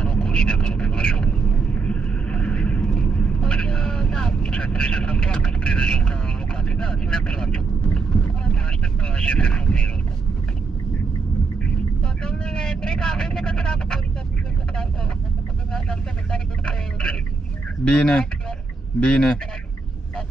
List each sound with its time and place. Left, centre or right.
0.0 s vehicle: centre
11.6 s vehicle: centre
15.7 s vehicle: centre
17.8 s speech: centre